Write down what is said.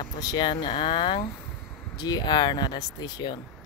Tapos yan ang GR Nada Station.